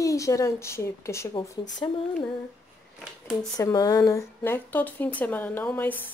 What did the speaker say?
Refrigerante, porque chegou o fim de semana. Fim de semana, né? Todo fim de semana não, mas.